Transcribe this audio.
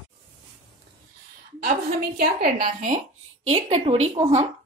अब हमें क्या करना है, एक कटोरी को हम